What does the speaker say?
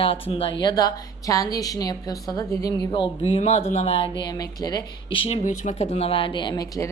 Hayatında ya da kendi işini yapıyorsa da dediğim gibi o büyüme adına verdiği emekleri, işini büyütmek adına verdiği emekleri.